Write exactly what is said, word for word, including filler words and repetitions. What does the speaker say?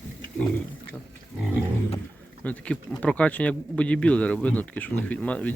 Так. Вони такі прокачані, як бодібілдери, видно, такі, що в них від, ма- від